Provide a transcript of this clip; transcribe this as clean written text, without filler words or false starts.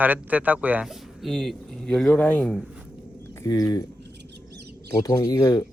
잘했다고 해. 이 연료 라인 그 보통 이거.